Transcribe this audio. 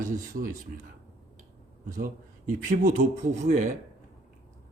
수 있습니다. 그래서 이 피부 도포 후에.